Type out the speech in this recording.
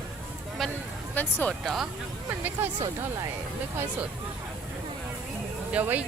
มันสดเหรอ มันไม่ค่อยสดเท่าไหร่ ไม่ค่อยสด เดี๋ยวไว้